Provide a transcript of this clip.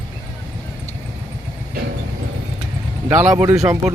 ডালা বডি সম্পূর্ণ।